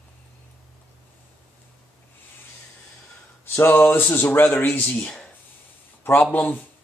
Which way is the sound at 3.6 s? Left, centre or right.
Left.